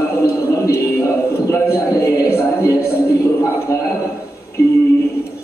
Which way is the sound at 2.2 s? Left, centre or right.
Left.